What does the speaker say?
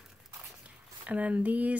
And then these